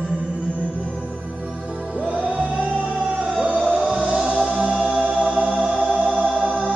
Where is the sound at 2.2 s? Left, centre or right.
Right.